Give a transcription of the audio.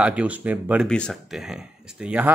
आगे उसमें बढ़ भी सकते हैं। इसलिए यहाँ।